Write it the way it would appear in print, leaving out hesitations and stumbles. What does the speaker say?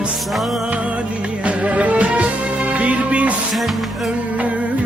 Saniye bir bilsen öyle.